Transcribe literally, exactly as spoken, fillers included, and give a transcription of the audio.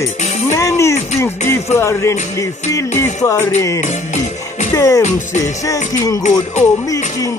Many things differently, feel differently. Them say shaking God or meeting.